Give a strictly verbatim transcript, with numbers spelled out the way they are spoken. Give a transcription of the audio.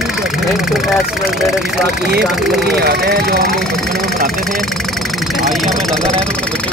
International made in ये बचपन की याद है जो हम लोग बचपन में बनाते थे। आइए हमें नजर आए तो अपने बच्चों।